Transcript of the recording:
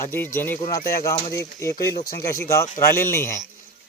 आधी जेणेकरून आता या गावामध्ये एकही लोकसंख्या अशी गावात राहिलेली नाही आहे.